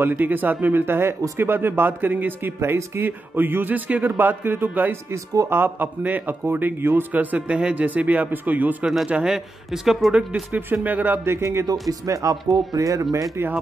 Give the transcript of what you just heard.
Quality के साथ में मिलता है। उसके बाद में बात करेंगे इसकी प्राइस की और यूजेस की। अगर बात करें तो गाइस इसको आप अपने अकॉर्डिंग यूज कर सकते हैं, जैसे भी आप इसको यूज करना चाहें। इसका प्रोडक्ट डिस्क्रिप्शन में अगर आप देखेंगे तो इसमें आपको प्रेयर मैट यहाँ